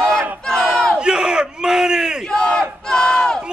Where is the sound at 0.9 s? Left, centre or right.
Centre.